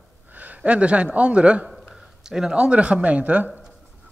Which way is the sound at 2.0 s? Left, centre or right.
Centre.